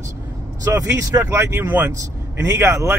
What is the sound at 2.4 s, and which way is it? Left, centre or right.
Speech, right.